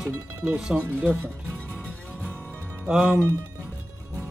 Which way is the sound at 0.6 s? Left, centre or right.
Centre.